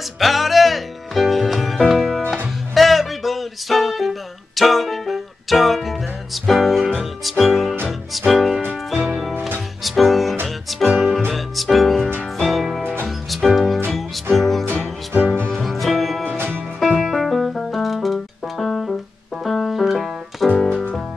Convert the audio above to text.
About it. Everybody's talking about, talking about, talking that spoon, that spoon, that spoonful. Spoon, that spoon, that spoonful. Spoonful, spoonful, spoonful.